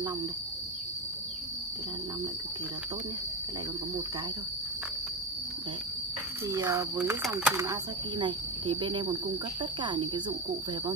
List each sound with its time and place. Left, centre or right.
6.5 s speech: centre